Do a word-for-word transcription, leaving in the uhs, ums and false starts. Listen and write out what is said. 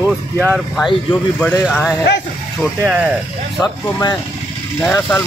दोस्त यार भाई जो भी बड़े आए हैं, छोटे आए हैं, सबको मैं नया साल।